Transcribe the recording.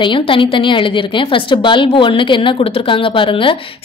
தனித்தனியாக எழுதியிருக்கேன். First bulb 1க்கு என்ன கொடுத்துருக்காங்க பாருங்க.